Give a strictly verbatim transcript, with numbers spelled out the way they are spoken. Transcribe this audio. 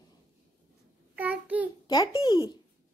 काकी। कैटी।